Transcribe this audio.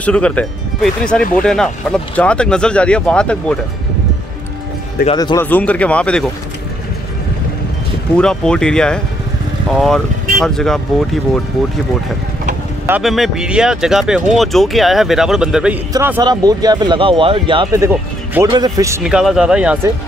शुरू करते हैं। तो इतनी सारी बोट है ना, मतलब जहाँ तक नज़र जा रही है वहाँ तक बोट है। दिखाते थोड़ा जूम करके वहाँ पे देखो, पूरा पोर्ट एरिया है और हर जगह बोट ही बोट, बोट ही बोट है। यहाँ पे मैं बीरिया जगह पे हूँ और जो कि आया है वेरावल बंदर पे। इतना सारा बोट यहाँ पे लगा हुआ है। यहाँ पे देखो बोट में से फिश निकाला जा रहा है यहाँ से।